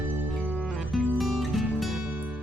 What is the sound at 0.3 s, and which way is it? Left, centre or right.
Music, centre.